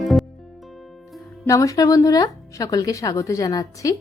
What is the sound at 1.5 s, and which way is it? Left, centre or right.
A woman's voice, left.